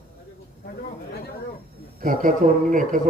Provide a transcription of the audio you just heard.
काकाचं वर्णन एकाच.